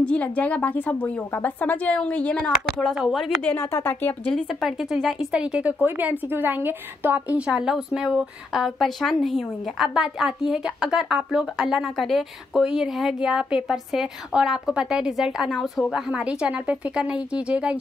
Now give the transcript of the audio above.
जी लग जाएगा, बाकी सब वही होगा। बस समझ गए होंगे। ये मैंने आपको थोड़ा सा ओवरव्यू देना था ताकि आप जल्दी से पढ़ के चल जाएँ। इस तरीके के कोई भी MCQs आएंगे तो आप इंशाल्लाह उसमें वो परेशान नहीं होंगे। अब बात आती है कि अगर आप लोग अल्लाह ना करे कोई रह गया पेपर से और आपको पता है रिज़ल्ट अनाउंस होगा, हमारे चैनल पर फ़िक्र नहीं कीजिएगा।